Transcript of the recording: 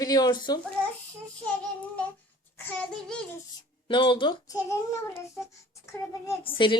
Biliyorsun. Burası serinle kalabiliriz. Ne oldu? Serinle burası çıkarabiliriz. Serin.